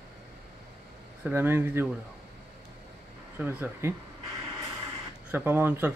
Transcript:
C'est la même vidéo là. Je fais ça, ok? Je suis pas mort une seule.